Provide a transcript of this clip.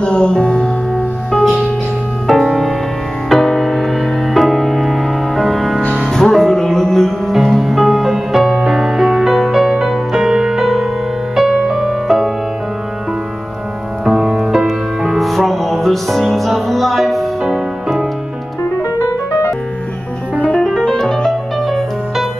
Love. Prove it all anew. From all the scenes of life.